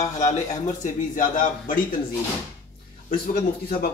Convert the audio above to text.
हिलाल अहमर से भी ज़्यादा बड़ी तंजीम है। और इस वक्त मुफ्ती साहब।